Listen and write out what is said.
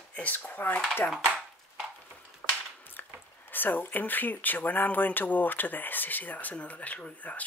is quite damp. So in future, when I'm going to water this, you see that's another little root that's